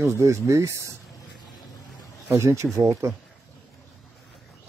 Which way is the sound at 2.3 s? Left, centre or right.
Right.